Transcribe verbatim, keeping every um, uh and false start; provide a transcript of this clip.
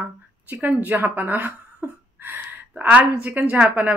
Chicken जहाँपना। तो आज मैं चिकन जहाँपना।